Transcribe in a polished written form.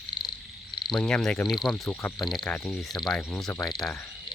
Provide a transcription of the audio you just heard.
เบิ่งยามใดก็มีความสุขครับบรรยากาศจั่งซี้สบายหูสบายตา